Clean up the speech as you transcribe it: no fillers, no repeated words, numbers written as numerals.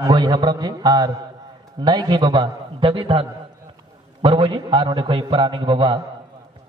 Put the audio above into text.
गोई हेम्ब्रम जी और नाइकी बाबा दबीधन मुर्मू जी और उन्हें कोई परानिक बाबा।